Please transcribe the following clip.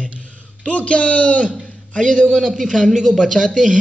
तो क्या अजय देवगन अपनी फैमिली को बचाते हैं?